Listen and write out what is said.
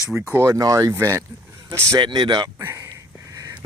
Recording our event, setting it up.